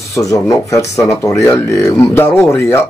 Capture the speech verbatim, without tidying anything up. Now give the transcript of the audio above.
Soggiorno في هذه ال sanatoria اللي ضرورية.